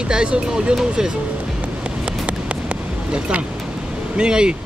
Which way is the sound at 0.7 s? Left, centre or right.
Centre.